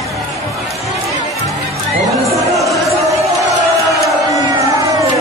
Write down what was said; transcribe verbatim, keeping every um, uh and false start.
我们的三号选手。